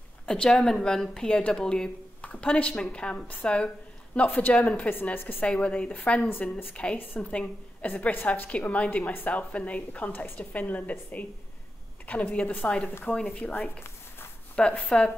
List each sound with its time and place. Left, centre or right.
0.3 s speech: centre
4.3 s a woman's voice: left
5.4 s a woman's voice: centre
12.1 s a woman's voice: centre
14.5 s speech: centre